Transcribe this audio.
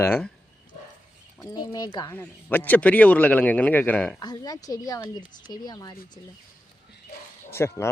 ஒன்னையுமே காணோம். வச்ச பெரிய உருளைக்கிழங்கு எங்கன்னு கேட்குறேன். அதுதான் செடியாக வந்துருச்சு, செடியாக மாறிடுச்சுல்ல. சே, நான்.